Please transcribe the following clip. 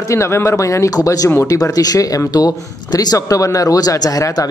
November મહિનાની ખૂબ જ મોટી ભરતી છે. એમ તો 30 ઓક્ટોબરના રોજ આ જાહેરાત આવી.